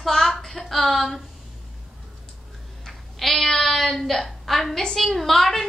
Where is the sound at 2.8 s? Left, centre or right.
Centre.